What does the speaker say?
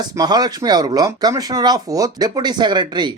S Mahalakshmi அவர்களும், Commissioner of Oath Deputy Secretary.